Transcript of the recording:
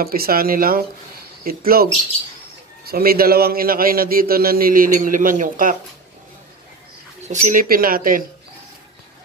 Pisa nilang itlog. So may dalawang inakay na dito na nililimliman yung kak. So silipin natin.